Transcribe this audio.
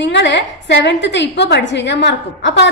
നിങ്ങൾ സെവൻത്തത്തെ ഇപ്പൊ പഠിച്ചു കഴിഞ്ഞാൽ മറക്കും. അപ്പൊ.